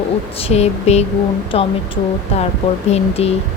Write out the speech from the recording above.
উচ্ছে, বেগুন, টমেটো, তারপর ভেন্ডি।